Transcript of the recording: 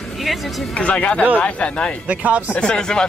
You guys are too funny. Because I got that knife that night. The cops. And so it was in my